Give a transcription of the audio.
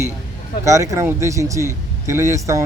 కార్యక్రమం ఉద్దేశించి తెలియజేస్తా.